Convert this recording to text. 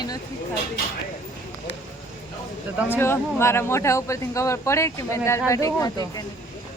નથી ખાધી. તો તમે જો, મારા મોઢા ઉપરથી ખબર પડે કે મેં દાલ બાટી ખાધી કે નહીં.